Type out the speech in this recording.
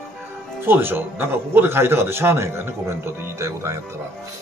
そうでしょ。なんかここで書いたかってしゃあないからね、コメントで言いたいことなんやったら。